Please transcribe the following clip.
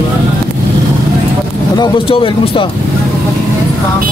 Ano, Boss Joel, kumusta?